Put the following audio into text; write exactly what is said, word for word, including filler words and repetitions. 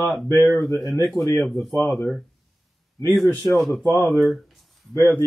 Not bear the iniquity of the father, neither shall the father bear the